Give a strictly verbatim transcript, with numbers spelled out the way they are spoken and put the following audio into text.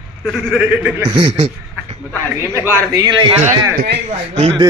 बता दिए मुगार दी ले यार।